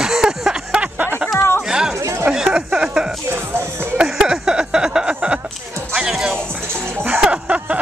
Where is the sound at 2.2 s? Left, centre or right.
Centre.